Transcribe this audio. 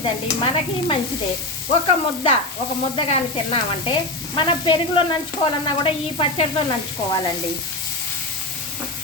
మనకి మంచిదే. ఒక ముద్ద కానీ తిన్నామంటే మనం పెరుగులో నంచుకోవాలన్నా కూడా ఈ పచ్చడితో నంచుకోవాలండి.